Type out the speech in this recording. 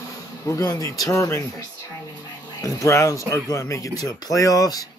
We're going to determine the Browns are going to make it to the playoffs.